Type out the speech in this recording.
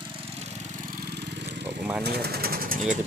ก็ประมาณนี้ครับนี่ก็จะ